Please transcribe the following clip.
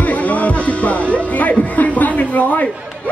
150 บาทให้1,100